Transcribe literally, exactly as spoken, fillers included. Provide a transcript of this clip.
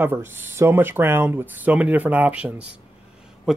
Cover so much ground with so many different options. With